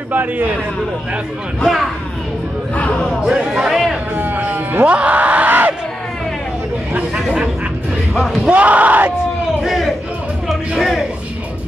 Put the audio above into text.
Everybody is. That's funny. What? What?